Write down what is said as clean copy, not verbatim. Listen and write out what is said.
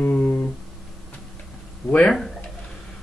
Where?